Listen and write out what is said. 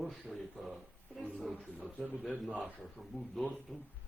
Площа, яка озвучена, це буде наша, щоб був доступ.